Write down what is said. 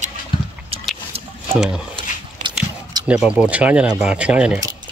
នេះបងប្អូនឆ្ងាញ់ណាស់បាទឆ្ងាញ់នេះ។